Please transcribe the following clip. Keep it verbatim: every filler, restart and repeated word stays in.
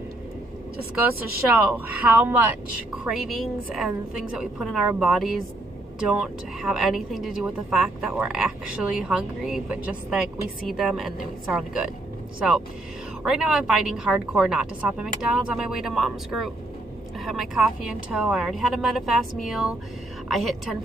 Just goes to show how much cravings and things that we put in our bodies don't have anything to do with the fact that we're actually hungry, but just like we see them and they sound good. So right now I'm fighting hardcore not to stop at McDonald's on my way to mom's group. I have my coffee in tow. I already had a Medifast meal. I hit ten.